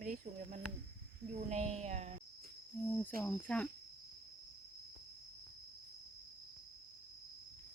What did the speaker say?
ไม่ได้สูง แต่มันอยู่ใน หนึ่ง สอง สาม